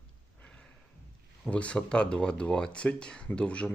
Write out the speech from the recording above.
Висота 2,20, довжина.